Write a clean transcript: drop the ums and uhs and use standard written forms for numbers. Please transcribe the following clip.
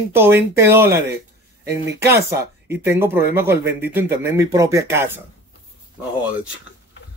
$120 en mi casa y tengo problemas con el bendito internet en mi propia casa. No jodas, chico.